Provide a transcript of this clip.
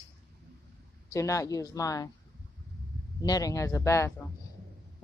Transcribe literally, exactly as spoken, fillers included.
to not use my netting as a bathroom.